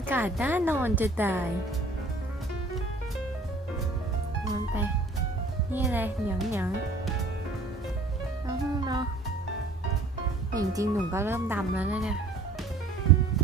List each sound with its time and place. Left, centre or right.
0.1 s speech: centre
5.7 s speech: centre
8.4 s music: centre
10.5 s speech: centre